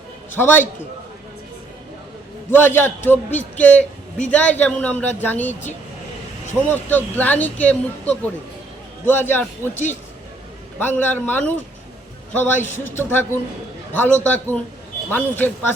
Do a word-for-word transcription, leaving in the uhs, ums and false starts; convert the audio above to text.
সবাইকে দু হাজার চব্বিশকে বিদায় যেমন আমরা জানিয়েছি, সমস্ত গ্লানিকে মুক্ত করে দু হাজার পঁচিশ বাংলার মানুষ সবাই সুস্থ থাকুন, ভালো থাকুন, মানুষের পাশে।